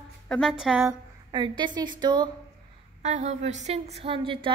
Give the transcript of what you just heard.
Or Mattel or Disney Store. I have over 600.